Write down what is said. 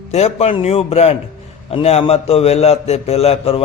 તે પણ new brand. અને આમાં તો વહેલા તે પહેલાં કરવા.